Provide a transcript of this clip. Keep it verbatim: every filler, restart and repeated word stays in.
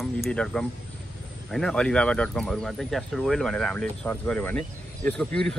eBay dot com होइन, Alibaba डट कमहरूमा चाहिँ Caster oil भनेर हामीले सर्च गऱ्यो भने यसको प्युरिफाई।